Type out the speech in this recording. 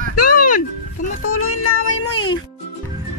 Doon! Tumutulo yung laway mo eh.